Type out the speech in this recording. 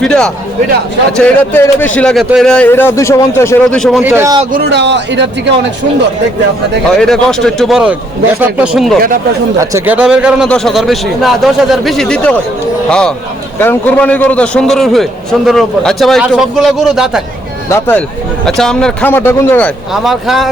পিঠা। আচ্ছা, এটাতে এটা বেশি লাগে তো, এটা 250, এটা 250। এটা গরুটা এটার থেকে অনেক সুন্দর দেখতে, আপনি দেখেন। হ্যাঁ, এটা কষ্ট একটু বড়, গেটআপটা সুন্দর। গেটআপটা সুন্দর। আচ্ছা, গেটআপের কারণে 10,000 বেশি। না, 10,000 বেশি দিতে হয়। হ্যাঁ, কারণ কোরবানির গরু তো সুন্দরের উপরে। সুন্দরের উপর। আচ্ছা ভাই, আর সবগুলো গরু দাঁতাল। দাঁতাইল। আচ্ছা, আপনার খামারটা কোন জায়গায়? আমার।